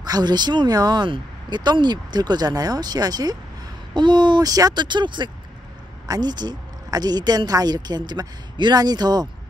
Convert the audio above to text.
가을에 심으면 이게 떡잎 될 거잖아요. 씨앗이. 어머, 씨앗도 초록색 아니지. 아직 이때는 다 이렇게 했지만 유난히 더.